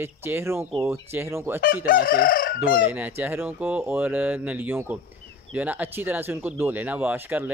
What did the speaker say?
चेहरों को अच्छी तरह से धो लेना है, चेहरों को और नलियों को जो है ना अच्छी तरह से उनको धो लेना, वॉश कर।